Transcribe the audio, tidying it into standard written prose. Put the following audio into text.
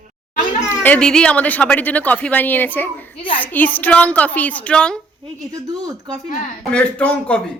এ দিদি আমাদের সবারই জন্য কফি বানিয়ে এনেছে, strong coffee, strong. এই তো দুধ, কফি না। Strong coffee.